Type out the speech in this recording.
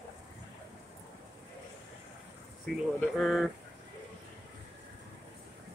Casino of the Earth.